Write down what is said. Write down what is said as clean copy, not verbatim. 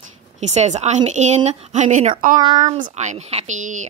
He says, I'm in her arms. I'm happy.